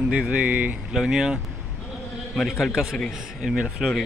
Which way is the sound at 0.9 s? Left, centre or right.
Centre.